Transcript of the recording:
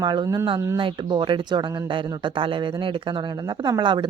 മാളുവിനും നന്നായിട്ട് ബോറടിച്ച് തുടങ്ങുന്നുണ്ടായിരുന്നു കേട്ടോ. തലവേദന എടുക്കാൻ തുടങ്ങുന്നുണ്ടായിരുന്നു. അപ്പോൾ നമ്മൾ അവിടെ